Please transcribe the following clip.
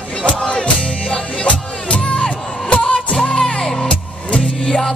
One more time. We are.